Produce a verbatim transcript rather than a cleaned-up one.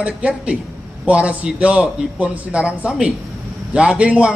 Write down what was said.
Kerti parasida ipun sinarang sami. Jaging wang.